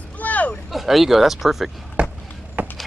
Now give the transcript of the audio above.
Explode. There you go. That's perfect.